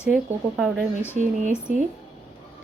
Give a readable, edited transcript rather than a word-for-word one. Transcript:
Cocoa powder মিশিয়ে নিয়েছি।